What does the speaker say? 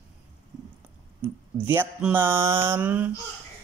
Vietnam.